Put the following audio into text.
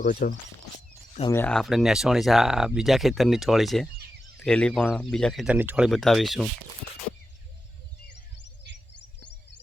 છો તમે, આપણે નેસોણી છે. આ બીજા ખેતરની ચોળી છે, પેલી પણ બીજા ખેતરની ચોળી બતાવીશું.